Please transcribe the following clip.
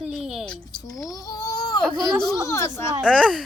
Клей. Фу, А вона гидота.